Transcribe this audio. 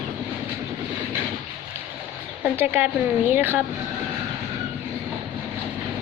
มันจะกลายเป็นแบบนี้นะครับ